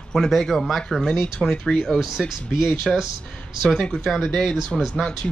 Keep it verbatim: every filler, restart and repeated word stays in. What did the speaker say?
Winnebago Micro Minnie twenty-three oh six B H S. So I think we found today this one is not too